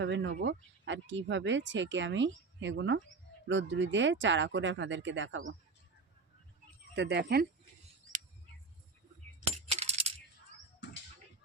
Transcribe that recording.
নেবো আর কিভাবে ছেঁকে আমি এগুলো রোদ্দুর দিয়ে চারা করে আপনাদেরকে দেখাবো। তো দেখেন।